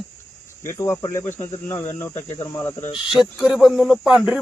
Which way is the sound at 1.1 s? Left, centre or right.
Left.